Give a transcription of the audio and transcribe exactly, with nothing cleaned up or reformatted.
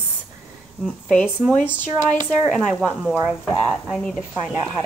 Face moisturizer, and I want more of that. I need to find out how to